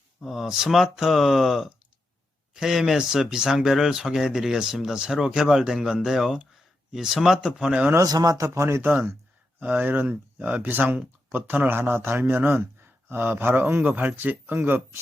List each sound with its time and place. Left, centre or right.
0.2 s speech: centre
8.0 s speech: right
8.8 s a man's voice: right